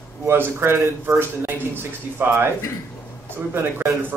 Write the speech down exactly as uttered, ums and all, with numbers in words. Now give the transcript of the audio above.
Was accredited first in nineteen sixty-five, so we've been accredited for